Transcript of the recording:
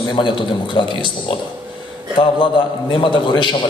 Немањето демократија и слобода. Таа влада нема да го решава.